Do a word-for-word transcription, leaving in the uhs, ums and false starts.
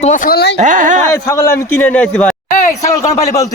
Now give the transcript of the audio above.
তোমার ছাগল নাই? হ্যাঁ হ্যাঁ, ছাগল আমি কিনে নিয়েছি ভাই। এই ছাগল কোন পালি বলতে?